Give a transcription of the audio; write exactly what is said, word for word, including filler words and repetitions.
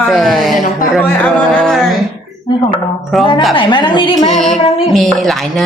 แฟ ร้อนๆพร้อมกับ แม่นั่งไหนแม่นั่งนี่ดิแม่แม่นั่งนี่ มีหลายหน้า